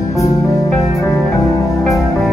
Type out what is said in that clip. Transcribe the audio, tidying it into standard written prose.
(no speech)